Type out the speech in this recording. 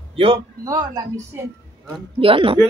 Yo. No, la Michelle. Yo no.